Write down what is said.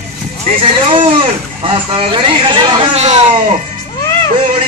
Sí, señor. Hasta las verijas y bajando. Muy bonito.